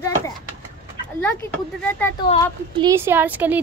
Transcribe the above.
है, अल्लाह की कुदरत है। तो आप प्लीज़ यार इसके लिए।